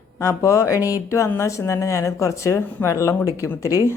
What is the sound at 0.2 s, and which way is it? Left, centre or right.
Speech, left.